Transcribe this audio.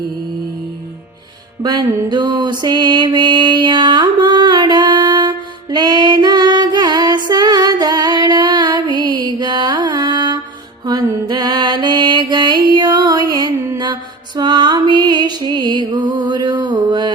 ಬಂದು ಸೇವೆಯ ಮಾಡ ಲೇನಗಸದಳವಿಗ ಹೊಂದಲೆಗಯ್ಯೋ ಎನ್ನ ಸ್ವಾಮಿ ಶ್ರೀ ಗುರುವ.